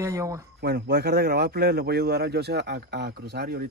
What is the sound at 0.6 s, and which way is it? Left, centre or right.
Speech, right.